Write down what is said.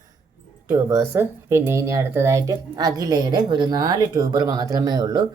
Tubers. പിന്നെ ഇനി അടുത്തതായിട്ട് അഖിലയുടെ ഒരു 4 ട്യൂബർ മാത്രമേ ഉള്ളൂ.